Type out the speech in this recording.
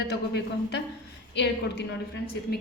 ತಗೋಬೇಕು ಅಂತ ಹೇಳ್ಕೊಡ್ತೀನಿ ನೋಡಿ ಫ್ರೆಂಡ್ಸ್. ಇದು.